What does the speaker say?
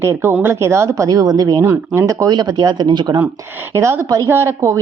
இருக்குது. உங்களுக்கு ஏதாவது பதிவு வந்து வேணும், எந்த கோயிலை பற்றியாவது தெரிஞ்சுக்கணும், ஏதாவது பரிகார கோவில்.